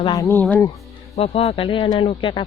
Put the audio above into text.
บาดนี้มันบ่พอก็เลยเอานะลูกแกก็